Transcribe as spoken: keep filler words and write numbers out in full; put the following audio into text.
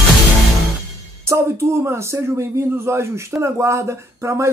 Salve, turma, sejam bem-vindos ao Ajustando a Guarda para mais